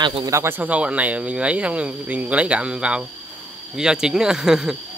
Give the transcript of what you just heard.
Người ta quay sâu sâu đoạn này mình lấy xong rồi mình lấy cả mình vào video chính nữa.